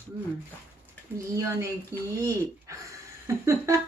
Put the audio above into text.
이연애기.